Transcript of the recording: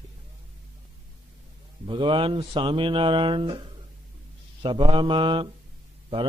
ભગવાન સ્વામિનારાયણ સભામાં.